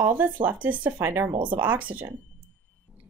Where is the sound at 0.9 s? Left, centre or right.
Right.